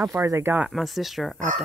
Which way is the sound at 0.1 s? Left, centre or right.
Right.